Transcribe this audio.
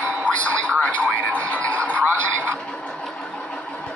Recently graduated in the Progeny.